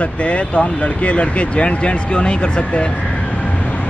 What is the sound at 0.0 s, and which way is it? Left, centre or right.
Speech, left.